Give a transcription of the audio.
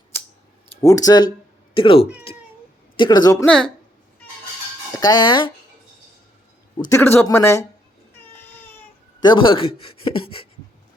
उठ, चल तिकडं, तिकडं झोप ना. काय आहे? तिकडं झोप म्हणाय ते बघ.